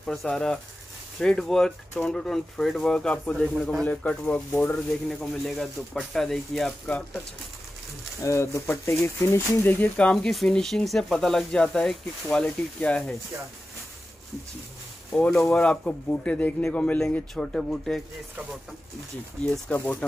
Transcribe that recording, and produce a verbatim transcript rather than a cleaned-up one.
पर सारा thread work, tone to tone thread work आपको देखने को मिलेगा, cut work border देखने को मिलेगा। दुपट्टा देखिए आपका, दुपट्टे की फिनिशिंग देखिए, काम की फिनिशिंग से पता लग जाता है कि क्वालिटी क्या है। क्या जी। ऑल ओवर आपको बूटे देखने को मिलेंगे, छोटे बूटे। ये इसका बॉटम। जी, ये इसका बॉटम।